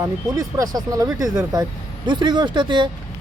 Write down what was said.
आणि पोलीस प्रशासनाला वेठीस धरत आहेत. दुसरी गोष्ट ते.